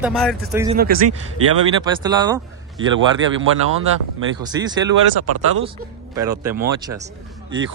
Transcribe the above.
Madre, te estoy diciendo que sí. Y ya me vine para este lado y el guardia bien buena onda me dijo, sí, sí hay lugares apartados, pero te mochas. Y